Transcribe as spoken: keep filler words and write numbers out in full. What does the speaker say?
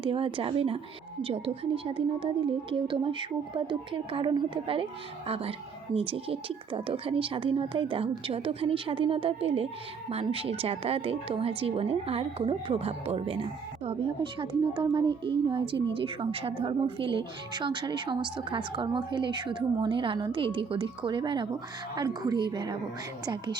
দেওয়া যাবে না। যতখানি স্বাধীনতা দিলে কেউ তোমার সুখ বা দুঃখের কারণ হতে পারে, আবার নিজেকে ঠিক ততখানি স্বাধীনতাই দাও যতখানি স্বাধীনতা পেলে মানুষের যাতায়াতে তোমার জীবনে আর কোনো প্রভাব পড়বে না। তবে আবার স্বাধীনতার মানে এই নয় যে নিজের সংসার ধর্ম ফেলে, সংসারের সমস্ত কাজকর্ম ফেলে শুধু মনের আনন্দে এদিক ওদিক করে বেড়াবো আর ঘুরেই বেড়াবো। যাকে।